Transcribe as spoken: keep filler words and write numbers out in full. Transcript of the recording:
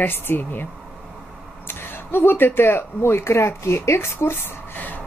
Растения. Ну вот это мой краткий экскурс.